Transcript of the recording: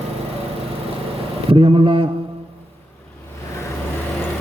പ്രിയമുള്ള.